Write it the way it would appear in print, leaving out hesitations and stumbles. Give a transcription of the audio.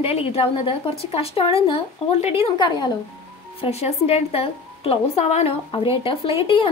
Leader ആവുന്നത് കുറച്ച് കഷ്ടമാണെന്ന് already നമുക്കറിയാലോ. ഫ്രഷേഴ്സിന്റെ അടുത്ത് ക്ലോസ് ആവാനോ അവരായിട്ട് ഫ്ലേട്ട് ചെയ്യാനോ.